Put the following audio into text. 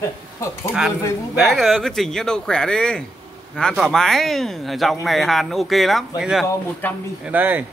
Hàn đấy, cứ chỉnh cho độ khỏe đi. Hàn thoải mái, dòng này hàn ok lắm. Vậy cho 100 đi. Đây.